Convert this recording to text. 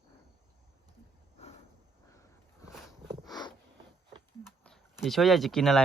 พี่ช่วยอยากจะกินอะไร